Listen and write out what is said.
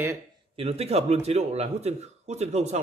Ấy, thì nó tích hợp luôn chế độ là hút chân không xong.